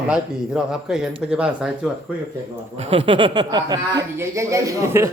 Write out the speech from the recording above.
หลายปีพี่น้องครับเคยเห็นพยาบาลสายจวดคุยกับแขกหลอดมา เย้เย้เย้